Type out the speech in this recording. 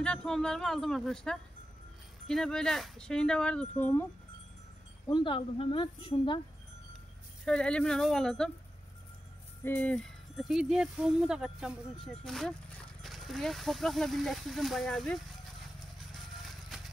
Pancar tohumlarımı aldım arkadaşlar. Yine böyle şeyinde vardı tohumu. Onu da aldım hemen şundan. Şöyle elimle ovaladım. Öteki diğer tohumumu da katacağım bunun içine şimdi. Buraya toprakla birleştirdim bayağı bir.